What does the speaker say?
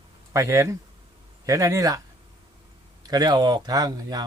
ไปเห็นอันนี้ล่ะ ก็เลยเอาออกทางยาง